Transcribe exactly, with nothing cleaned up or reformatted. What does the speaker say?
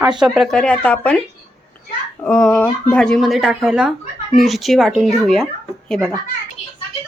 अशा प्रकारे आता आपण भाजीमध्ये टाकायला मिरची वाटून घेऊया. हे बघा.